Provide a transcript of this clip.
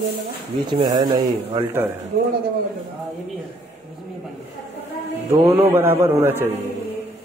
बीच में है नहीं, अल्टर है। हाँ, ये भी है, बीच में पानी। दोनों बराबर होना चाहिए।